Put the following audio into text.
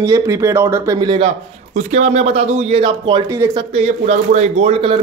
ये prepaid order पे मिलेगा। उसके बाद मैं बता दूं, ये आप क्वालिटी देख सकते हैं, ये पूरा का पूरा ये गोल्ड कलर।